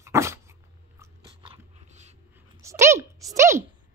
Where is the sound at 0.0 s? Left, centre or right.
Centre.